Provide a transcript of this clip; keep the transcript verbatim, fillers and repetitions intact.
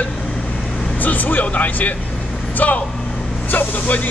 支出有哪一些？照政府的规定。